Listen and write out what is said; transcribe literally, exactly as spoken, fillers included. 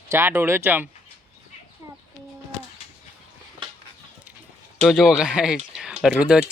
ચા ઢોળ્યો ચમ? તો જો ગાઈસ, રુદો.